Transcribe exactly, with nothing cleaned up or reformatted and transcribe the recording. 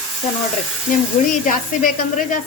So ನೋಡಿರಿ, ನಿಮ್ಗೆ ಹುಳಿ ಜಾಸ್ತಿ ಬೇಕಂದರೆ ಜಾಸ್ತಿ.